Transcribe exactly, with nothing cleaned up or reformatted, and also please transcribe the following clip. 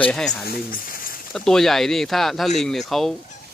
ยให้อาหารลิง ถ้าตัวใหญ่นี่ถ้าถ้าลิงเนี่ยเขา